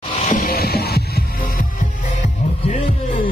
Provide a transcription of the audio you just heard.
Okay.